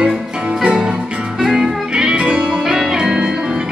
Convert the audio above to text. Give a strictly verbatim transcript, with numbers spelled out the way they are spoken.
(no speech)